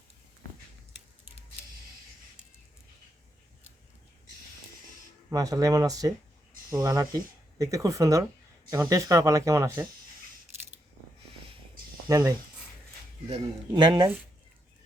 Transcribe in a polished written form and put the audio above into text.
মাশাআল্লাহ, এমন আসছে পুরো আনারটি দেখতে খুব সুন্দর। এখন টেস্ট করার পালা কেমন আসে। নেন ভাই, নেন নেন।